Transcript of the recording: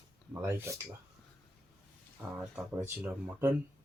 মালাই কাতলা, আর তারপরে ছিল মটন।